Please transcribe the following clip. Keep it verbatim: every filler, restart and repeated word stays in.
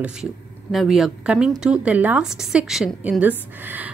Of you. Now we are coming to the last section in this.